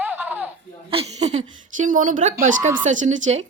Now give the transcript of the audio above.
Şimdi onu bırak, başka bir saçını çek.